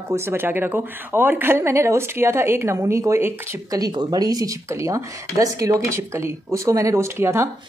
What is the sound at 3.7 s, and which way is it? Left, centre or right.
Speech, right.